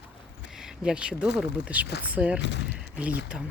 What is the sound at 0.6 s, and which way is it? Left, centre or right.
Speech, centre.